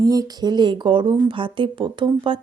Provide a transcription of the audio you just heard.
নিয়ে খেলে গরম ভাতে প্রথম পাত।